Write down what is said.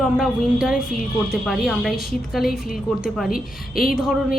আমরা উইন্টারে ফিল করতে পারি, আমরা এই শীতকালেই ফিল করতে পারি। এই ধরনের।